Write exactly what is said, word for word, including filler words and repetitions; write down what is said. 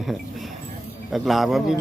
บักหลาบ่มี